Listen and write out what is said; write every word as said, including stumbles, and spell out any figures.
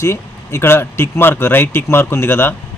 ఇక్కడ tick mark, right tick mark ఉంది కదా.